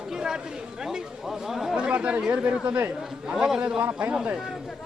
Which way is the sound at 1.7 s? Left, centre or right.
Right.